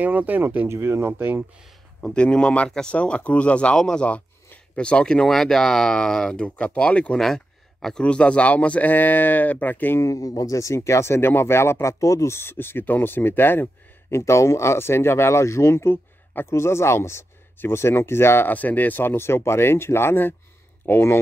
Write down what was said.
Ou não tem, não tem nenhuma marcação. A Cruz das Almas, ó. Pessoal que não é do católico, né? A Cruz das Almas é para quem, vamos dizer assim, quer acender uma vela para todos os que estão no cemitério. Então acende a vela junto à Cruz das Almas. Se você não quiser acender só no seu parente lá, né? Ou não.